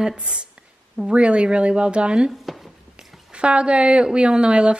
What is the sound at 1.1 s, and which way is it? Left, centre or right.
Speech, right.